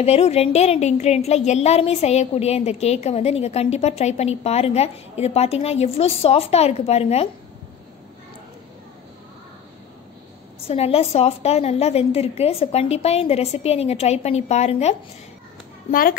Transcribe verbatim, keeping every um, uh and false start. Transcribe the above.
வெறும் ரெண்டே ரெண்டு இன்க்ரீடியண்ட்டில் எல்லாருமே செய்யக்கூடிய இந்த கேக்கை வந்து நீங்கள் கண்டிப்பாக ட்ரை பண்ணி பாருங்கள். இது பார்த்தீங்கன்னா எவ்வளோ சாஃப்டாக இருக்குது பாருங்கள். ஸோ நல்லா சாஃப்டாக நல்லா வெந்திருக்கு. ஸோ கண்டிப்பாக இந்த ரெசிபியை நீங்கள் ட்ரை பண்ணி பாருங்கள். மறக்க.